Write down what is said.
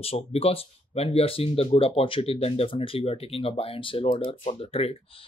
So because when we are seeing the good opportunity, then definitely we are taking a buy and sell order for the trade.